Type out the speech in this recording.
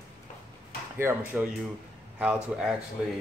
Here I'm gonna show you how to actually